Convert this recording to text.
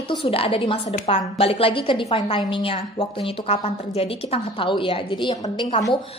Itu sudah ada di masa depan. Balik lagi ke divine timingnya, waktunya itu kapan terjadi kita nggak tahu ya. Jadi yang penting kamu